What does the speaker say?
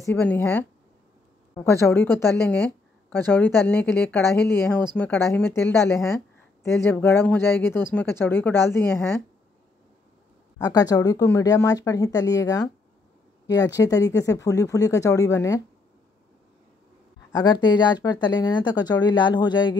ऐसी बनी है। अब कचौड़ी को तल लेंगे। कचौड़ी तलने के लिए कढ़ाई लिए हैं, उसमें कढ़ाई में तेल डाले हैं। तेल जब गर्म हो जाएगी तो उसमें कचौड़ी को डाल दिए हैं। और कचौड़ी को मीडियम आंच पर ही तलिएगा कि अच्छे तरीके से फूली फूली कचौड़ी बने। अगर तेज़ आंच पर तलेंगे ना तो कचौड़ी लाल हो जाएगी।